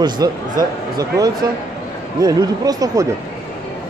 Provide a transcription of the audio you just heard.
Закроется? Не, люди просто ходят.